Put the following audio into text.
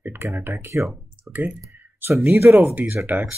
It can attack here. Okay, so neither of these attacks